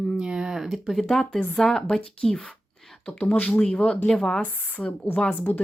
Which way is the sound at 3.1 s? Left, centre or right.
Left.